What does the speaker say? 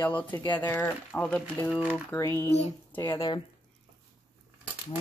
Yellow together, all the blue, green together.